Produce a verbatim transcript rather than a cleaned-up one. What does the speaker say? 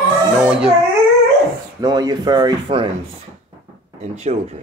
Knowing your, knowing your furry friends and children.